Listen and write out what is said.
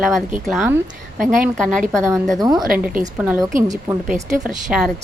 நல்லா வதக்கிக்கலாம். வெங்காயம் கண்ணாடி பதம் வந்ததும் 2 டீஸ்பூன் அளவுக்கு இஞ்சி பூண்டு பேஸ்ட்டு ஃப்ரெஷ்ஷாக அரைச்சி.